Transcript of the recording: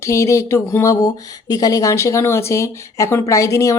খেয়ে দিয়ে একটু ঘুমাবো, বিকালে গান শেখানো আছে। এখন প্রায় দিনই আমার।